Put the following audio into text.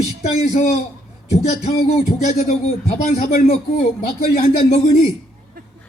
식당에서 조개탕하고 조개젓하고 밥 한 사발 먹고 막걸리 한 잔 먹으니.